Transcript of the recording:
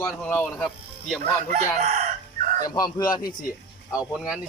กรณ์ของเรานะครับ เตรียมพร้อมทุกอย่าง เตรียมพร้อมเพื่อที่สิเอาผลงาน